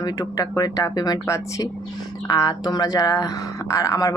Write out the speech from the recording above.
আমি টুকটাক করে টাকা পেমেন্ট পাচ্ছি। আর তোমরা যারা আর আমার।